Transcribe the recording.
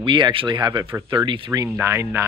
We actually have it for $33,990.